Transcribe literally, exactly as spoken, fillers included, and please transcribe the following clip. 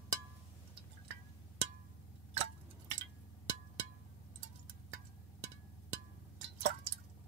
(no speech)